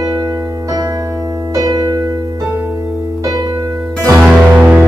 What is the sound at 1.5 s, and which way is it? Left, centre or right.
Music, right.